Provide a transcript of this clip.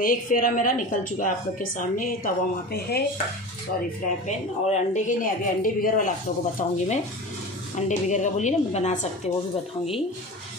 एक फेरा मेरा निकल चुका है आप लोग के सामने। तवा वहाँ पे है, sorry fry pan. और अंडे के नहीं, अभी अंडे बिगर वाला आप लोगों को बताऊंगी मैं। अंडे बिगर का बोलिए ना, मैं बना सकते हो, वो भी बताऊंगी।